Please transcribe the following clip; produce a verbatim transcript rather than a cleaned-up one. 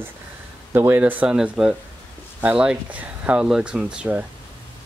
The way the sun is, but I like how it looks when it's dry.